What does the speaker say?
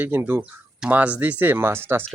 কিন্তু মাছ দিছে, মাছ টাছ।